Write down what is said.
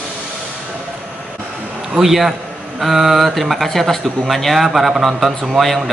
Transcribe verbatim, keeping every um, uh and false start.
Oh iya, eh, terima kasih atas dukungannya para penonton semua yang udah.